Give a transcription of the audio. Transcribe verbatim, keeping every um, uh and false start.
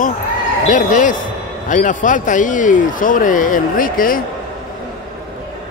Verdes. Hay una falta ahí sobre Enrique.